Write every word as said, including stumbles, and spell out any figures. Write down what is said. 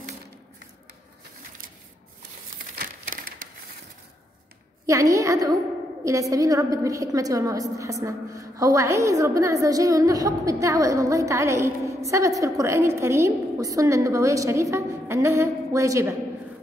يعني إيه أدعو إلى سبيل ربك بالحكمة والموعظة الحسنة؟ هو عايز ربنا عز وجل يقول لنا حكم الدعوة إلى الله تعالى إيه؟ ثبت في القرآن الكريم والسنة النبوية الشريفة أنها واجبة.